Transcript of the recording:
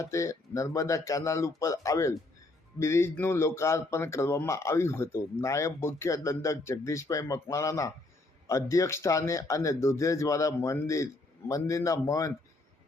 ખાતે નર્મદા કેનાલ ઉપર આવેલ બ્રિજનું લોકાર્પણ કરવામાં આવ્યું હતું. નાયબ મુખ્ય દંડક જગદીશભાઈ મકવાણાના અધ્યક્ષસ્થાને અને દુધરેજવાળા મંદિરના મહંત.